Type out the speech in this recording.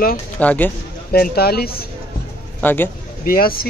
आगे। 45। आगे। 82।